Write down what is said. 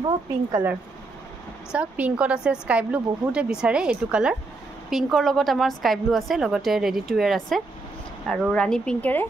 Pink colour চাওক, পিংকত আছে sky blue. বহুতে বিচাৰে এইটো কালাৰ। পিংকৰ লগত আমাৰ স্কাই ব্লু আছে, লগতে ৰেডি টু ৱেৰ আছে আৰু ৰাণী পিংকেৰে।